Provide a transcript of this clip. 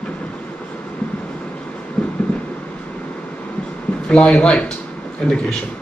Fly right indication.